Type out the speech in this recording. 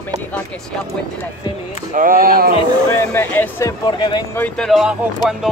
Me diga que sea web de la FMS. La FMS porque vengo y te lo hago cuando.